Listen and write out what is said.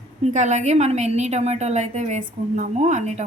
ఇంకా అలాగే మనం ఎన్ని టమాటోలు అయితే వేసుకుంటున్నామో అన్ని.